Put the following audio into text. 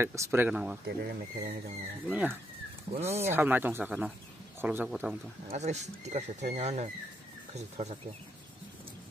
Spray gwnang ba. Tere mekhere ni jong. Kuno ya. Kuno ya. Sal nai tong saka no. Kholopjak bo tong tong. Asle sticker se thai na na. Khasi thor sakhe.